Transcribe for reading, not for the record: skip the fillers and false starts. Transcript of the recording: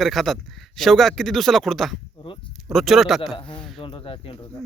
खातात. शेवगा किती दिवसाला खुडता? रोज. रोजच्या रोज टाकता? हां, 2 रोजा, 3 रोजा.